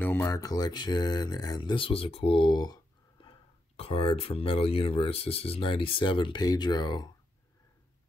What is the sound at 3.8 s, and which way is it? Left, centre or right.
Speech, left.